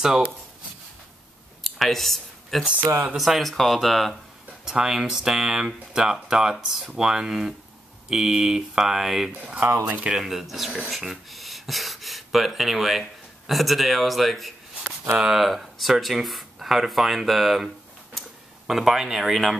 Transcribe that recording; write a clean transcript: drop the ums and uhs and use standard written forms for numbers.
So, the site is called timestamp dot 1e5. I'll link it in the description. But anyway, today I was like searching how to find when the binary number.